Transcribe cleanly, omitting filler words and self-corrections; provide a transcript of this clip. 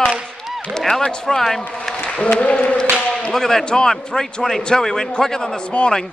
Alex Frame. Look at that time, 3:22. He went quicker than this morning.